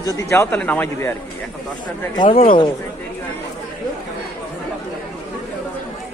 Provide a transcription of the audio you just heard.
যদি যাও তাহলে নামাই দিবে আর কি। এখন 10টার জায়গায় তারপরেও। দেরি হয়।